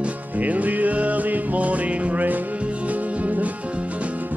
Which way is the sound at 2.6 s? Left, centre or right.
Right.